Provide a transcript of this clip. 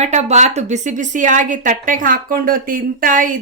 Tomato ಬಾತು ಬಿಸಿ ಬಿಸಿಯಾಗಿ ತಟ್ಟೆಗೆ ಹಾಕೊಂಡು ತಿಂತಾ.